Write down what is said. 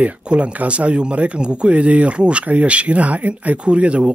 Kulankaas ayuu Maraykanku ku eedeeyey Ruushka iyo Shiinaha in ay Kuuriyada.